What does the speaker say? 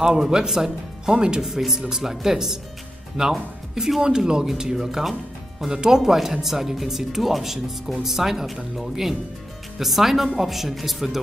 Our website home interface looks like this. Now, if you want to log into your account, on the top right hand side you can see two options called Sign Up and Log In. The Sign Up option is for